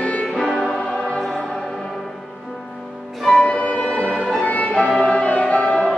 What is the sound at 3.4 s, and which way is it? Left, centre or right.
Music, left.